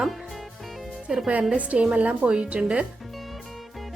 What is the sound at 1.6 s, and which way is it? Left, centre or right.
Speech, right.